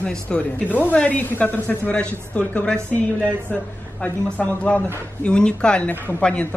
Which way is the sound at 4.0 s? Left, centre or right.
Centre.